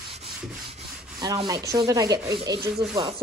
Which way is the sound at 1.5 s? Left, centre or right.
Centre.